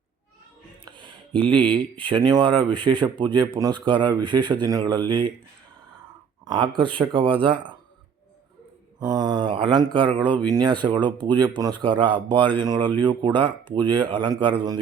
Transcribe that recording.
ಇಲ್ಲಿ ಶನಿವಾರ ವಿಶೇಷ ಪೂಜೆ ಪುನಸ್ಕಾರ, ವಿಶೇಷ ದಿನಗಳಲ್ಲಿ ಆಕರ್ಷಕವಾದ ಅಲಂಕಾರಗಳು, ವಿನ್ಯಾಸಗಳು, ಪೂಜೆ ಪುನಸ್ಕಾರ, ಹಬ್ಬ ಹರಿದಿನಗಳಲ್ಲಿಯೂ ಕೂಡ ಪೂಜೆ ಅಲಂಕಾರದೊಂದಿಗೆ.